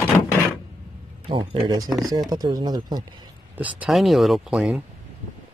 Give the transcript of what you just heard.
Oh, there it is. I thought there was another plane. This tiny little plane.